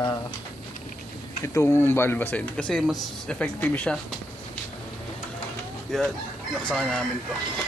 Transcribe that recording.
Itong Valbazen kasi mas effective siya. Yan, naksakan namin to.